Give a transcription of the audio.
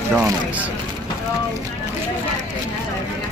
McDonald's.